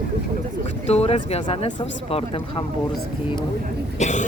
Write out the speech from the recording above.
które związane są z portem hamburskim.